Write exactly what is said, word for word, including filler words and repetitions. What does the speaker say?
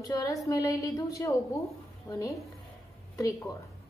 ચોરસ મેં લઈ લીધું છે ઊભું અને ત્રિકોણ.